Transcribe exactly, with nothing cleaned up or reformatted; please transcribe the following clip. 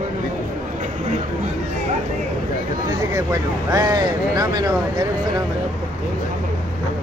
Este sí que es bueno. Eh, fenómeno, que eres un fenómeno.